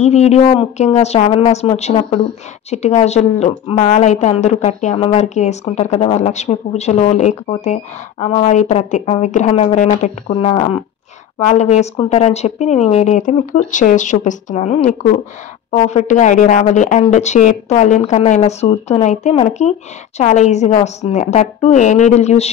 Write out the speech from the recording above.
ఈ వీడియో ముఖ్యంగా శ్రావణ మాసం వచ్చినప్పుడు చిట్టిగాజులు మాల అయితే అందరూ కట్టి అమ్మవారికి వేసుకుంటారు కదా, వరలక్ష్మి పూజలో లేకపోతే అమ్మవారి ప్రతి విగ్రహం ఎవరైనా పెట్టుకున్న వాళ్ళు వేసుకుంటారని చెప్పి నేను ఈ వీడియో అయితే మీకు చేసి చూపిస్తున్నాను. మీకు పర్ఫెక్ట్గా ఐడియా రావాలి. అండ్ చేత్తో అల్లిన కన్నా ఇలా సూత్తోనైతే మనకి చాలా ఈజీగా వస్తుంది. That A needle use.